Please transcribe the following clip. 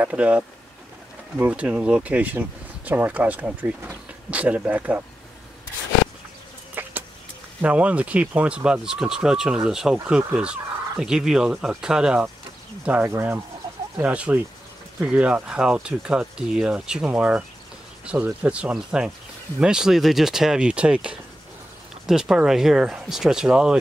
Wrap it up, move it to a new location somewhere across country, and set it back up. Now, one of the key points about this construction of this whole coop is they give you a cutout diagram to actually figure out how to cut the chicken wire so that it fits on the thing. Initially, they just have you take this part right here and stretch it all the way.